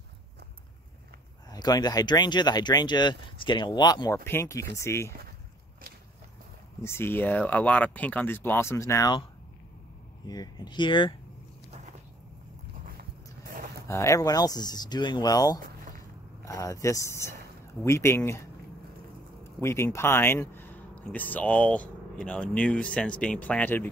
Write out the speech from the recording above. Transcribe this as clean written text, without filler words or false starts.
Going to the hydrangea is getting a lot more pink. You can see a lot of pink on these blossoms now. Here and here. Everyone else is just doing well. This weeping pine, I think this is all, you know, new since being planted.